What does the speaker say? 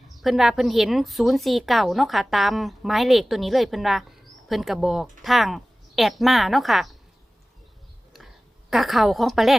เพิ่นว่าเพิ่นเห็น049เนาะค่ะ ตามหมายเลขตัวนี้เลยเพิ่นว่าเพิ่นก็บอกทางแอดมาเนาะค่ะ กะเขาของปลาแร